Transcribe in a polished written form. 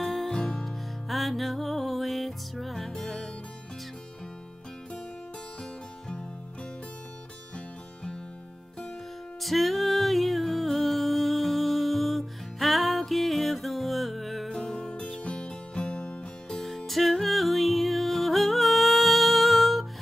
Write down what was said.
I know it's right. To you I'll give the world. To you.